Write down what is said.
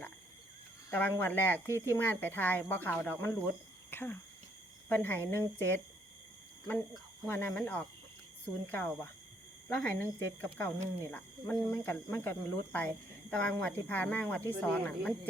แต่ว่างวดแรกที่ทีมงานไปทายบ่เข้าดอกมันหลุด ค่ะ เพิ่นให้17มันงวดนั้นมันออก09บ่แล้วให้17กับ91นี่ล่ะมันก็หลุดไป แต่ว่างวดที่ผ่านมางวดที่สองน่ะมัน